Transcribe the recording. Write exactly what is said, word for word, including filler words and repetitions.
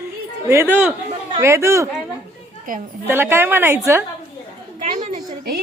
वेदू, वेदू, त्याला काय म्हणायचं? काय म्हणायचं?